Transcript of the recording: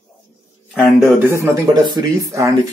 And this is nothing but a series, and if